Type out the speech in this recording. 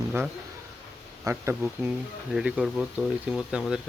আমরা 8টা booking ready করব। তো ইতিমধ্যে আমাদের।